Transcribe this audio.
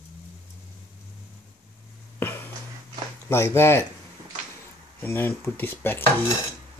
Like that. And then put this back here.